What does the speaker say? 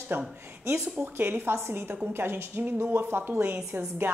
Isso porque ele facilita com que a gente diminua flatulências, gases.